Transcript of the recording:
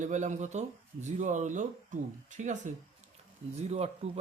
পেলাম কত? জিরো আর হলো টু, ঠিক আছে? জিরো আর টু।